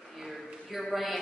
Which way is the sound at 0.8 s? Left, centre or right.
Centre.